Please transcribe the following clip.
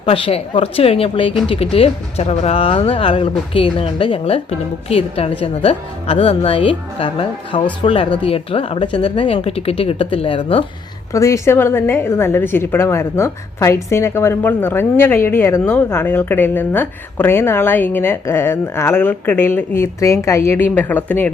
പക്ഷേ കുറച്ച് കഴിഞ്ഞപ്പോഴേക്കും ടിക്കറ്റ് ചെറപറാന്ന് ആളുകൾ ബുക്ക് ചെയ്യുന്ന കണ്ട് ഞങ്ങൾ പിന്നെ ബുക്ക് ചെയ്തിട്ടാണ് ചെന്നത്. അത് നന്നായി, കാരണം ഹൗസ്ഫുള്ളായിരുന്നു തിയേറ്റർ. അവിടെ ചെന്നിരുന്നാൽ ഞങ്ങൾക്ക് ടിക്കറ്റ് കിട്ടത്തില്ലായിരുന്നു. പ്രതീക്ഷിച്ച പോലെ തന്നെ ഇത് നല്ലൊരു ചിരിപ്പടമായിരുന്നു. ഫൈറ്റ് സീനൊക്കെ വരുമ്പോൾ നിറഞ്ഞ കയ്യടിയായിരുന്നു കാണികൾക്കിടയിൽ നിന്ന്. കുറേ നാളായി ഇങ്ങനെ ആളുകൾക്കിടയിൽ ഈ ഇത്രയും കയ്യടിയും ബഹളത്തിനും.